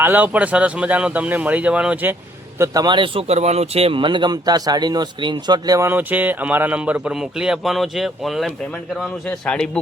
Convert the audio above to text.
પાલવ પણ સરસ મજાનો તમને મળી જવાનો છે. તો તમારે શું કરવાનું છે? મનગમતા સાડીનો સ્ક્રીનશોટ લેવાનો છે, અમારા નંબર પર મોકલી આપવાનો છે, ઓનલાઈન પેમેન્ટ કરવાનું છે, સાડી બુક.